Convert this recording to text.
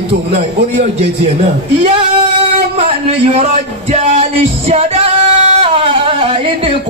Tòun náà ó ní yóò jẹ tiẹ̀ náà. يا من يرجى للشدائد.